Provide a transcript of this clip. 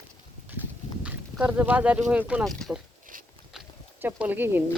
कर्ज बाजारी होईल कुणाचं तर चप्पल घेईन.